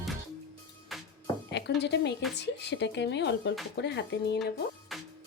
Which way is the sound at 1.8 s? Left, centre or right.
Left.